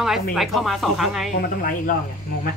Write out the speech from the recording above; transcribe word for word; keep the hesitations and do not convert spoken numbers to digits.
ต้อง ride ride เข้ามาสองครั้งไง เพราะมันต้อง ride อีกรอบไงงงไหม